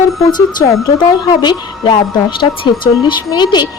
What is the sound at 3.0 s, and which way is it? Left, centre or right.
Speech, centre.